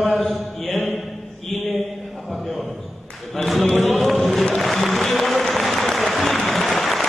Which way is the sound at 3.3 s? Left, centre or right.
Centre.